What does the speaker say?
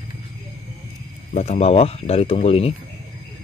Batang bawah dari tunggul ini.